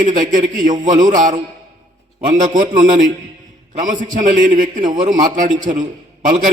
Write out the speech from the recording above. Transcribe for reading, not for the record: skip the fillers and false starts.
దగ్గరికి ఎవ్వరూ రారు. 100 కోట్లు ఉండని క్రమశిక్షణ లేని వ్యక్తిని ఎవ్వరూ మాట్లాడించరు, పలకరి.